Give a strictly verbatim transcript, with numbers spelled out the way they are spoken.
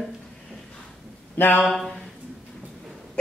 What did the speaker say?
Now,